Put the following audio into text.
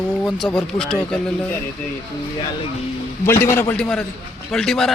ओव्हनचा भरपूर स्टॉक आलेला आहे. पलटी मारा, पलटी मारा, ते पलटी मारा.